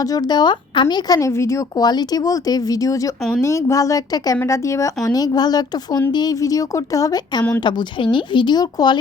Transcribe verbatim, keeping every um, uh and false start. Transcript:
নজর দেওয়া। আমি এখানে ভিডিও কোয়ালিটি বলতে ভিডিও যে অনেক ভালো একটা ক্যামেরা দিয়ে বা অনেক ভালো একটা ফোন দিয়েই ভিডিও করতে হবে এমনটা বুঝাইনি। ভিডিওর কোয়ালিটি।